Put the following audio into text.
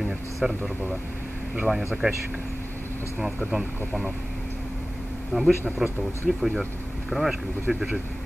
Цистерн тоже было желание заказчика, установка донных клапанов. Но обычно просто вот слив идет, открываешь, как бы все бежит.